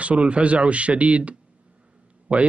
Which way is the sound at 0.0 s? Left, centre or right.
Right.